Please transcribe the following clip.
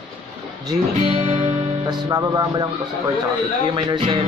G. Tapos bababa mo lang po sa 4 tsaka 5. A minor 7.